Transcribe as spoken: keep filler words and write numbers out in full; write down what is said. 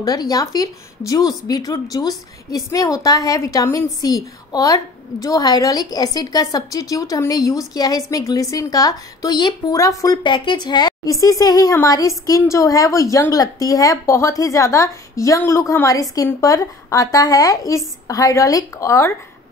या फिर juice, beetroot juice, इसमें होता है विटामिन सी और जो हाइड्रोलिक एसिड का सब्स्टिट्यूट हमने यूज़ किया है इसमें ग्लिसरीन का, तो ये पूरा फुल पैकेज है। इसी से ही हमारी स्किन जो है वो यंग लगती है, बहुत ही ज़्यादा यंग लुक हमारी स्किन पर आता है इस हाइड्रोलिक और।